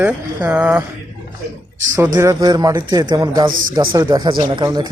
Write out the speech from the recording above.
Saudi আরবের মাটিতে তেমন গাছ গাছালি দেখা যায় না, কারণ।